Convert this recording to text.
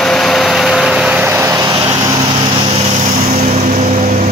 (no speech)